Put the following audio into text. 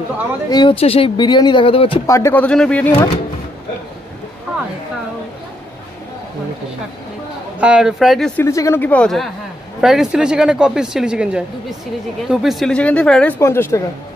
তো আমাদের এই হচ্ছে সেই বিরিয়ানি দেখাতে পাচ্ছি। পার ডে কতজনের বিরিয়ানি হয়? আর fried rice chilli চিকেনও কি পাওয়া যায়? Fried rice chilli চিকেনে ক piece chilli chicken যায়? 2 piece chilli chicken. 2 piece chilli chicken দিয়ে ফ্রাইড রাইস 50 টাকা।